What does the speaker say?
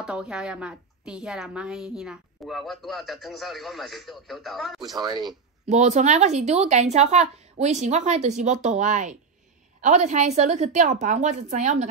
倒遐遐嘛，伫遐啦嘛彼啦。有啊，我拄仔食汤烧哩，我嘛是倒桥头。有创的呢？无创啊，我是拄共𪜶超看微信，我看伊就是无倒来。啊，我就听伊说你去调房，我就知影，毋。